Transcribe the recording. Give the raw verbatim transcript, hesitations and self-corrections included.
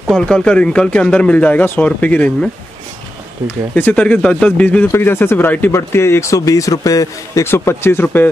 आपको हल्का हल्का रिंकल के अंदर मिल जाएगा सौ रुपये की रेंज में। ठीक है। इसी तरीके से दस दस बीस बीस रुपये की जैसे जैसे वैरायटी बढ़ती है, एक सौ बीस रुपये, एक सौ पच्चीस रुपये।